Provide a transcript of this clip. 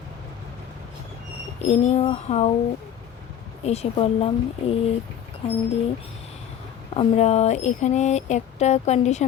এনিও how এসে পড়লাম এইখান দিয়ে। আমরা এখানে একটা কন্ডিশন।